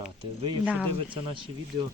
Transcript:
Ви, якщо дивитеся наші відео,